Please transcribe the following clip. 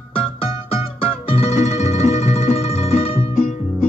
(no speech)